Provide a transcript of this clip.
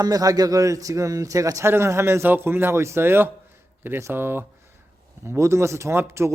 판매 가격을 지금 제가 촬영을 하면서 고민하고 있어요. 그래서 모든 것을 종합적으로.